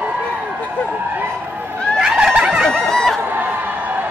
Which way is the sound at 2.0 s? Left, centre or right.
Centre.